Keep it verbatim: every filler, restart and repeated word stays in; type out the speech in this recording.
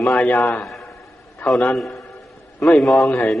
มายา เท่านั้น ไม่มองเห็น